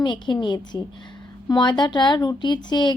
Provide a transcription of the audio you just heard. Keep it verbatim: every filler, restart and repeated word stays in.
মেখে নিয়েছি। ময়দাটা রুটির চেয়ে।